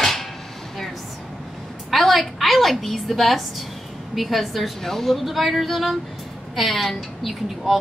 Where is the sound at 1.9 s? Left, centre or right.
Centre.